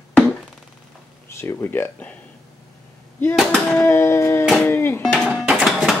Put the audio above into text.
See what we get. Yay!